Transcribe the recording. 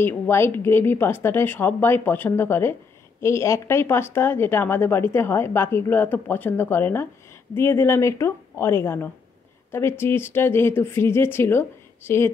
এই white gravy পাস্তাটাই সবাই পছন্দ করে। এই একটাই পাস্তা যেটা আমাদের বাড়িতে হয়, বাকিগুলো এত পছন্দ করে না। দিয়ে দিলাম একটু অরেগানো। তবে চিজটা যেহেতু ফ্রিজে ছিল সেহেতু।